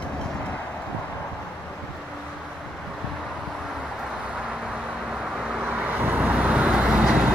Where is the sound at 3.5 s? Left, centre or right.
Centre.